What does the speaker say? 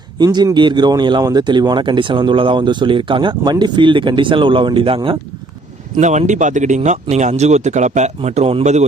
Engine, கீர், ground எல்லாம் வந்து தெளிவான கண்டிஷனில் வந்து உள்ளதாக வந்து சொல்லியிருக்காங்க. வண்டி ஃபீல்டு கண்டிஷனில் உள்ள வண்டி தாங்க. இந்த வண்டி பார்த்துக்கிட்டிங்கன்னா நீங்கள் 5 கொத்து கலப்பை மற்றும் 9.